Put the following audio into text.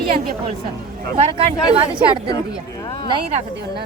جاندی ہے پولیس، پر گھنٹے بعد چھڈ دیندی آ، نہیں رکھدے اوہناں۔